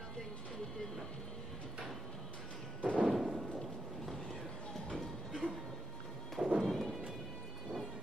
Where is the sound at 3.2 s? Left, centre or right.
Centre.